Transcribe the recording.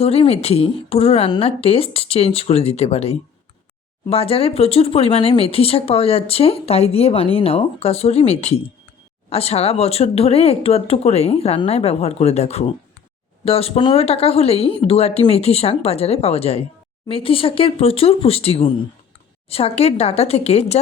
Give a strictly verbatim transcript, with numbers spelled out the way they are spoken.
কাসুরি মেথি পুরো রান্নার test change করে দিতে পারে। বাজারে প্রচুর পরিমাণে মেথি শাক পাওয়া যাচ্ছে, তাই দিয়ে বানিয়ে নাও কাসুরি মেথি। আর সারা বছর ধরে একটু আধটু করে রান্নায় ব্যবহার করে দেখো। দশ পনেরো টাকা হলেই দু আটি মেথি শাক বাজারে পাওয়া যায়। মেথি শাকের প্রচুর পুষ্টিগুণ। শাকের ডাঁটা থেকে যা।